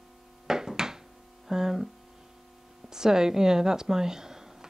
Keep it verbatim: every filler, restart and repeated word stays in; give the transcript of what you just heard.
Um, so yeah, that's my